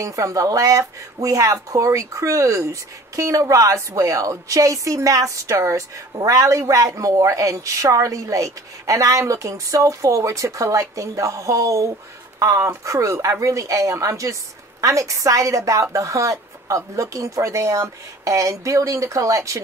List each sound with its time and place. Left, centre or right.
0.0 s speech: right